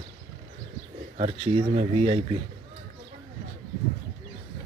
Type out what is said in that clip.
हर चीज़ में VIP।